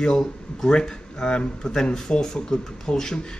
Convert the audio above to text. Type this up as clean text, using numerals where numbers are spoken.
Grip, but then forefoot good propulsion.